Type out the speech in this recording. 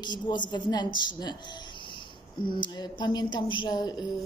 Jakiś głos wewnętrzny. Pamiętam, że